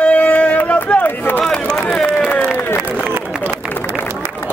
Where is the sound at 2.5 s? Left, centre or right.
Left.